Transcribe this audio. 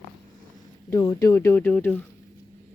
ดูดูดูดูดู